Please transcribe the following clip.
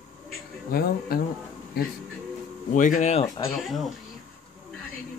Well, I don't. It's wigging out. I don't know.